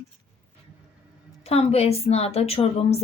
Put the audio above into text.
Tam bu esnada çorbamızı